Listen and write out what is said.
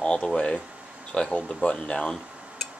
All the way. So I hold the button down.